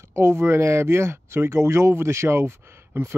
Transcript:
over an area, so it goes over the shelf and